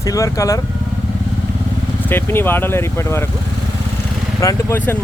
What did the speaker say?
Silver colour, stepney వాడలేరు ఇప్పటి వరకు. Front position.